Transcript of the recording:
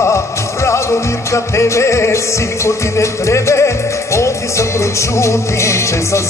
Radomirka tebe sigur ti ne trebuie, oti să прочути, че с.